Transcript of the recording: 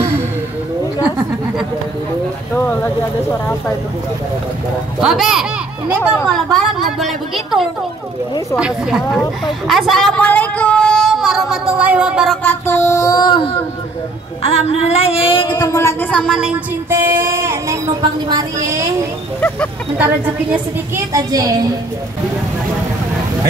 Ini guys. Tuh lagi ada suara apa itu? Babe, ini mah mau lebaran nggak boleh begitu. Ini suara siapa itu? Assalamualaikum warahmatullahi wabarakatuh. Alhamdulillah ya, ketemu lagi sama Neng Cinte, Neng numpang di mari ya. Minta rezekinya sedikit aja.